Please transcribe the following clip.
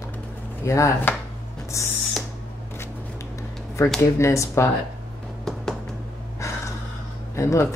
Yeah, it's forgiveness, but, and look,